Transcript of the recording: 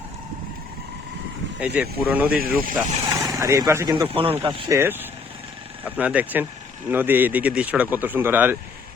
এই যে পুরো নদীর রূপটা। আর এই পাশে কিন্তু খনন কাজ শেষ, আপনারা দেখছেন নদী, এইদিকে দৃশ্যটা কত সুন্দর। আর